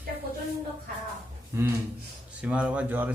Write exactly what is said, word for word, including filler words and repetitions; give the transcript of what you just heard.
এটা প্রচন্ড খারাপ। হুম, সীমার আবার জ্বর।